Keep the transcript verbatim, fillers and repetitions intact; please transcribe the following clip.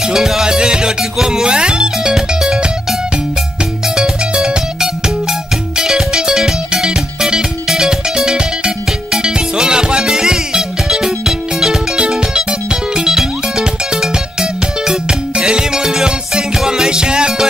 Chunga wazee dot com eh? Soma kwa bidii. Elimu ndio msingi wa maisha yako.